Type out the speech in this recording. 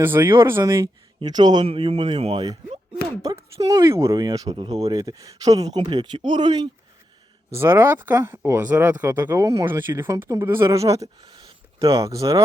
Зайорзаний, нічого йому немає. Ну, практично новий уровень, а що тут говорити? Що тут в комплекті? Уровень, зарядка. О, зарядка така, можна телефон потім буде заряджати. Так, зарядка.